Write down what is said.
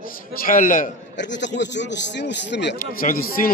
شحال؟ ركبت أخويا 69 و600. 69.